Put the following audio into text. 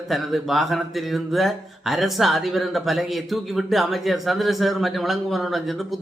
தனது வாகனத்தில் இருந்த அரச அதிபர் என்ற பலகையை தூக்கிவிட்டு அமைச்சர் சந்திரசேகர் மற்றும் இளங்குமரனுடன் சென்று.